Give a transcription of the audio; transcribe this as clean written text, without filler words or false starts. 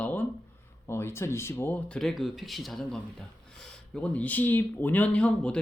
나온 2025 드래그 픽시 자전거입니다. 요건 25년형 모델.